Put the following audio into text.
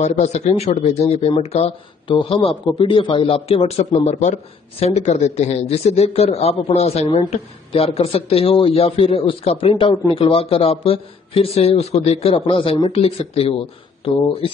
हमारे पास स्क्रीनशॉट भेजेंगे पेमेंट का, तो हम आपको PDF file आपके व्हाट्सएप नंबर पर सेंड कर देते हैं, जिसे देखकर आप अपना असाइनमेंट तैयार कर सकते हो या फिर उसका प्रिंट आउट निकलवा कर आप फिर से उसको देखकर अपना असाइनमेंट लिख सकते हो। तो इस।